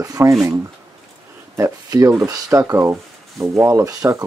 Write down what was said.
The framing, that field of stucco, the wall of stucco.